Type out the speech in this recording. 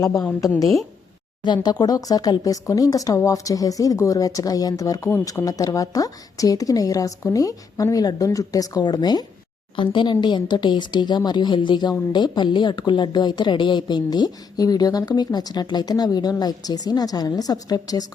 బాగుంటుంది. ఇదంతా కూడా ఒకసారి కలిపేసుకుని ఇంకా స్టవ్ ఆఫ్ చేసేసి ఇది గోరువెచ్చగా అయ్యేంత వరకు ఉంచుకున్న తర్వాత చేతికి నెయ్యి రాసుకుని మనం ఈ లడ్డూని చుట్టేసుకోవడమే. అంతేనండి, ఎంతో టేస్టీగా మరియు హెల్తీగా ఉండే పల్లి అటుకుల లడ్డు అయితే రెడీ అయిపోయింది. ఈ వీడియో కనుక మీకు నచ్చినట్లయితే నా వీడియోని లైక్ చేసి నా ఛానల్ని సబ్స్క్రైబ్ చేసుకోండి.